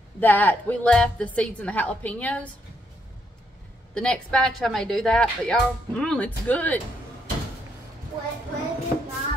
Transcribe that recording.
That we left the seeds in the jalapenos. The next batch I may do that, but y'all, it's good. Where did my